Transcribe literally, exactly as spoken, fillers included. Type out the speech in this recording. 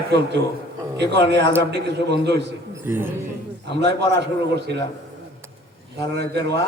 চলতো। কে কন এই আজাবটি কিছু বন্ধ হয়েছে? আমরাই পড়া শুরু করছিলাম সারা রাতের।